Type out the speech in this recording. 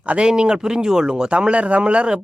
அதை நீங்கள் புரிஞ்சு கொள்ளுங்க. தமிழர் தமிழர்.